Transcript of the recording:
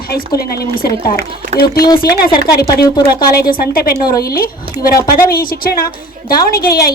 ಹೈಸ್ಕೂಲಿನಲ್ಲಿ ಮುಗಿಸಿರುತ್ತಾರೆ. ಇವರು PUCಯನ್ನು ಸರ್ಕಾರಿ ಪದವಿ ಪೂರ್ವ ಕಾಲೇಜು ಸಂತೆಬೆನ್ನೂರು ಇಲ್ಲಿ. ಇವರ ಪದವಿ ಶಿಕ್ಷಣ ದಾವಣಗೆರೆಯ.